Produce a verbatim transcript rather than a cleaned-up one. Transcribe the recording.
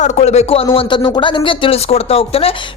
ಮಾಡ್ಕೊಳ್ಬೇಕು ಅನ್ನುವಂಥದ್ದನ್ನು ಕೂಡ ನಿಮಗೆ ತಿಳಿಸ್ಕೊಡ್ತಾ ಹೋಗ್ತೇನೆ.